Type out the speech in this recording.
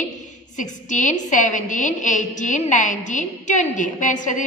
16, 17, 18, 19, 20. അപ്പോൾ ആൻസർ.